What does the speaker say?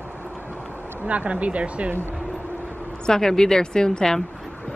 I'm not going to be there soon. It's not going to be there soon, Sam.